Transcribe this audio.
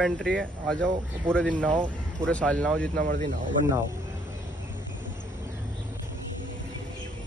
Entry है, आ जाओ, पूरे दिन नहाओ, पूरे साल नहाओ, जितना मर्जी नहाओ, वरना नहाओ।